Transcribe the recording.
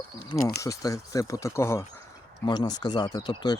Ну, щось типу такого можна сказати. Тобто,